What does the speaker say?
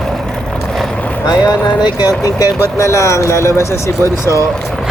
Ayun, nanay, konting kebot na lang. Lalabas na si Bunso.